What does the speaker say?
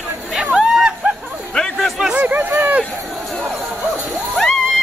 Merry Christmas! Merry Christmas!